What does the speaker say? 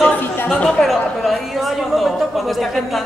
No, pero ahí es cuando está cantando.